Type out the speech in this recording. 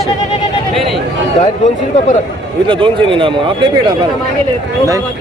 Direct 200 रुपये परत. इथलं 200 नाही ना मग आपले पेट आपण. नाही.